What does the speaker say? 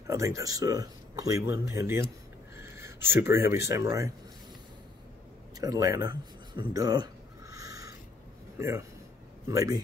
I think that's Cleveland Indian. Superheavy Samurai. Atlanta. Duh. Yeah, maybe.